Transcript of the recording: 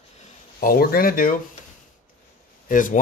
All we're gonna do is